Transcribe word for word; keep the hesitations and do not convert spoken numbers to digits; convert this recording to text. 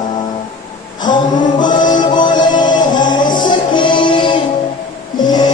हम बुलबुलें हैं इसकी। ये।